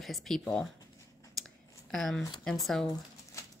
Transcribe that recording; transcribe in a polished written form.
His people. And so